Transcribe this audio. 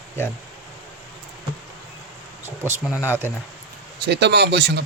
Yan. So pause muna natin ah. So ito mga boss yung